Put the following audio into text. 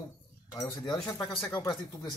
Aí você diz, Alexandre, para que você quer um pedaço de tubo desse?